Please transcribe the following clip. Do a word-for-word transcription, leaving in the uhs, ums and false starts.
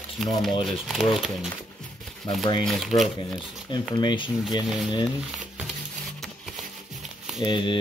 To normal. It is broken. My brain is broken. It's information getting in. It